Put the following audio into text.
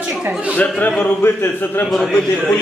Це треба робити.